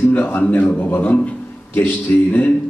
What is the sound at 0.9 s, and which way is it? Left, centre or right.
A man's voice, left.